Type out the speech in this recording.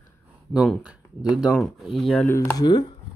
Donc, dedans, il y a le jeu.